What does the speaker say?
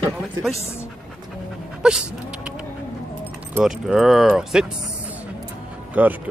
Place. Place. Good girl. Sit. Good girl.